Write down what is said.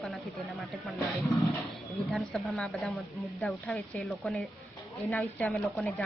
નથી તેના માટે પણ લડે છે. વિધાનસભામાં બધા મુદ્દા ઉઠાવે છે, લોકોને એના વિશે અમે લોકોને.